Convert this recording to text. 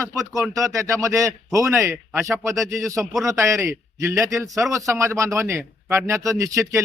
कोणतं त्याच्यामध्ये होऊ नये अशा पद्धतीची संपूर्ण तयारी जिल्ह्यातील सर्व समाज बांधवांनी करण्याचं निश्चित केले.